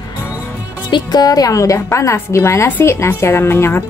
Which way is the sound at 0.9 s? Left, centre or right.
Left.